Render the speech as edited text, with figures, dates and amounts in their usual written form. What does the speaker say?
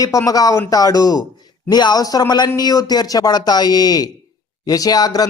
సమీపముగా ఉంటాడు. నీ అవసరములన్నీ తీర్చబడతాయి. యెషయా.